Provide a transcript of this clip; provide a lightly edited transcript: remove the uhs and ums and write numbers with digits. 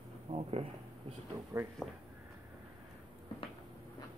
Okay, this is dope right here.